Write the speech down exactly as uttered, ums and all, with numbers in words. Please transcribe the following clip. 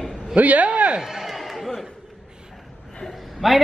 Oh, yeah! Good. My